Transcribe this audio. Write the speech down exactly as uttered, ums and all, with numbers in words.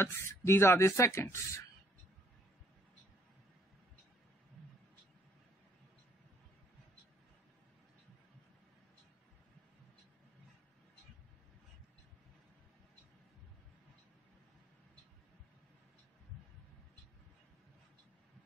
These are the seconds.